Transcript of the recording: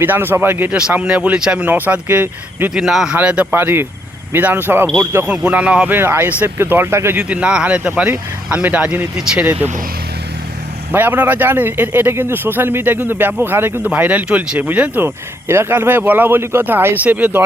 বিধানসভার গেটের সামনে বলেছে, আমি নওশাদকে যদি না হারাতে পারি, বিধানসভা ভোট যখন গোনানো হবে, আইএসএফকে দলটাকে যদি না হারাতে পারি, আমি রাজনীতি ছেড়ে দেব। ভাই আপনারা জানেন, এটা কিন্তু সোশ্যাল মিডিয়া কিন্তু ব্যাপক হারে কিন্তু ভাইরাল চলছে, বুঝলেন তো। এলাকার ভাই বলা বলি কথা, আইএসএফ এর দল।